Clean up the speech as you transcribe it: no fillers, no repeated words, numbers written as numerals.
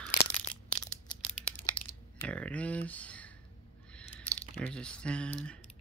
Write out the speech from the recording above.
There it is. Here's the stand.